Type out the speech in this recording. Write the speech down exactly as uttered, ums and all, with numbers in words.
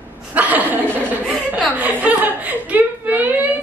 ¡Qué feo!